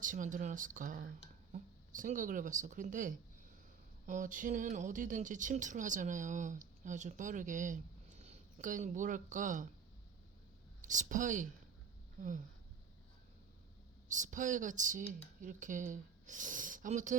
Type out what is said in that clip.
같이 만들어놨을까? 어? 생각을 해봤어. 그런데 쥐는 어디든지 침투를 하잖아요. 아주 빠르게. 그러니까 뭐랄까, 스파이, 스파이 같이 이렇게 아무튼.